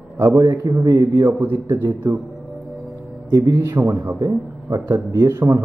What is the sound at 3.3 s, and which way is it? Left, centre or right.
Speech, right.